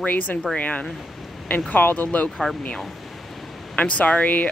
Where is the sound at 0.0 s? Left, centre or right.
Left.